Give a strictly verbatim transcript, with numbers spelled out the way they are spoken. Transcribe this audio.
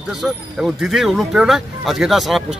উদ্দেশ্য এবং দিদির অনুপ্রেরণায় আজকে এটা সারা।